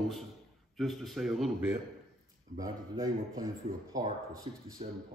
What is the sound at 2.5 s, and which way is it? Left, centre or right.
Speech, centre.